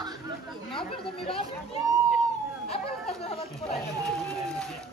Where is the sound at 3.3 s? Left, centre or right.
Centre.